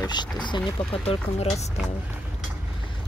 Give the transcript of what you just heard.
То есть они пока только нарастают.